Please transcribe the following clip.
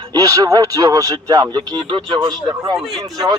І живуть його життям, які йдуть його шляхом. Він сьогодні.